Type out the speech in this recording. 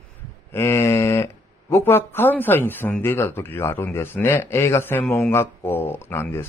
僕は関西に住んでいた時があるんですね。映画専門学校なんです。